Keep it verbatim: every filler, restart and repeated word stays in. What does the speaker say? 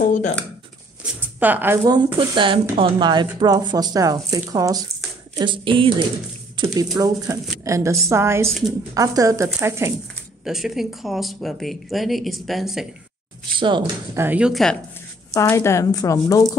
Holder. But I won't put them on my blog for sale because it's easy to be broken, and the size after the packing, the shipping cost will be very expensive. So, uh, you can buy them from local.